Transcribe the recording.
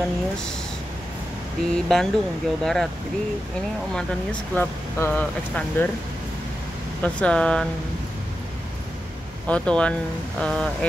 Antonius di Bandung, Jawa Barat. Jadi ini Om Antonius Club Xpander pesan Auto One.